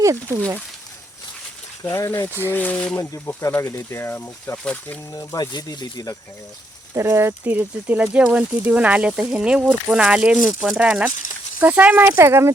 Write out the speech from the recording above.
घेत तुम्ही? काय नाही, ते म्हणजे भुका लागली त्या, मग चपातीन भाजी दिली तिला खायला. तर तिला जेवण ती देऊन आले, तर ह्याने उरकून आले. मी पण रानात. कसं आहे माहीत आहे का? मी?